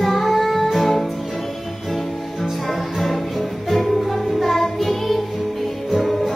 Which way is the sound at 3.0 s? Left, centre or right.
Centre.